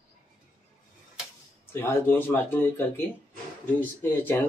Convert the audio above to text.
तो यहाँ से 2 इंच मार्किंग करके जो इस चैनल।